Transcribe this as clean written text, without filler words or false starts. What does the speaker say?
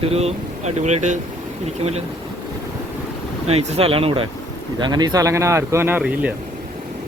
ഒരു അടിപൊളിയായിട്ട് ഇരിക്കാൻ പറ്റില്ല നയിച്ച സ്ഥലമാണ് ഇവിടെ. ഇതങ്ങനെ ഈ സ്ഥലം അങ്ങനെ ആർക്കും അങ്ങനെ അറിയില്ല.